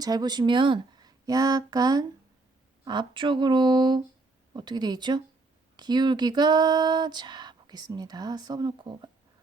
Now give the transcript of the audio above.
잘 보시면 약간 앞쪽으로 어떻게 돼 있죠? 기울기가, 자, 보겠습니다. 써놓고.